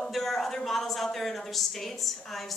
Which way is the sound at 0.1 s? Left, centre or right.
Centre.